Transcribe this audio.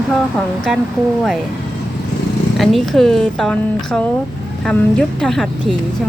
พ่อของก้านกล้วย อันนี้คือตอนเขาทำยุทธหัตถีใช่ไหม